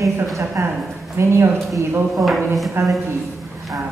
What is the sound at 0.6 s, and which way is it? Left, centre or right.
Speech, right.